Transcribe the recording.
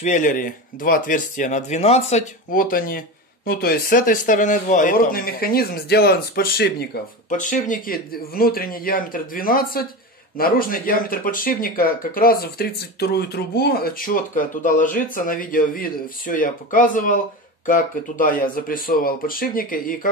Швеллере два отверстия на 12, вот они. Ну, то есть с этой стороны два. Поворотный механизм сделан с подшипников. Подшипники, внутренний диаметр 12, наружный диаметр подшипника как раз в 32-ю трубу четко туда ложится. На видео все я показывал, как туда я запрессовывал подшипники и как.